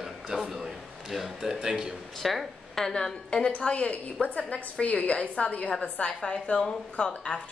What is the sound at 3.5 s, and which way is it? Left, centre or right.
A woman's voice, left.